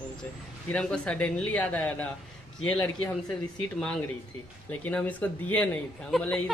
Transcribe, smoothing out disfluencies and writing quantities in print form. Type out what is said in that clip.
पहुँचे। फिर हमको सडनली याद आया था कि ये लड़की हमसे रिसीट मांग रही थी, लेकिन हम इसको दिए नहीं थे। हम बोले।